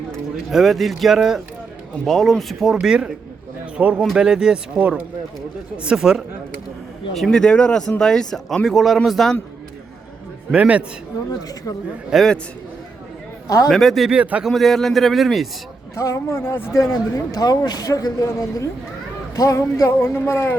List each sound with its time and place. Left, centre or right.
0.5 s a man's voice: centre
7.1 s a man's voice: centre
10.5 s speech: centre
12.1 s a man's voice: centre
13.7 s a man's voice: centre
14.1 s speech: centre
14.4 s a man's voice: centre
16.0 s speech: left
16.7 s speech: left
20.0 s speech: left